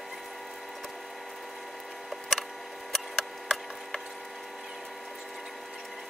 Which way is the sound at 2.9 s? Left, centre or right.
Centre.